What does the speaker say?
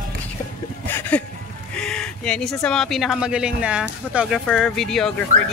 Yan, isa sa mga pinakamagaling na photographer, videographer.